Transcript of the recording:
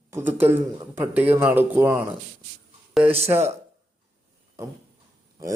പുതുക്കൽ പട്ടിക നടക്കുകയാണ്. ദേശ.